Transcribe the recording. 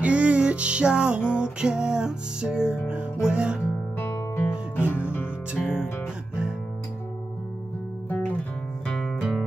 It's your cancer when you turn black.